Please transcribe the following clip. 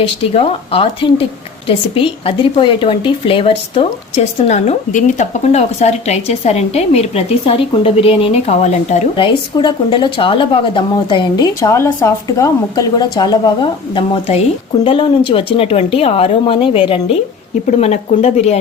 టేస్టీగా authentic recipe అదిరిపోయేటువంటి flavours తో చేస్తున్నాను. దీన్ని తప్పకుండా ఒకసారి ట్రై చేశారంటే మీరు ప్రతిసారి కుండ బిర్యానీనే కావాలంటారు. రైస్ కూడా కుండలో చాలా బాగా దమ్ అవుతాయండి. చాలా సాఫ్ట్ గా ముక్కలు కూడా చాలా బాగా దమ్ అవుతాయి. కుండలో నుంచి వచ్చినటువంటి ఆరోమానే వేరండి. ఇప్పుడు మన కుండ బిర్యానీ.